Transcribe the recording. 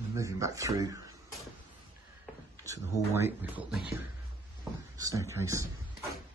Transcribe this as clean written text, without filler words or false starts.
Moving back through to the hallway, we've got the staircase.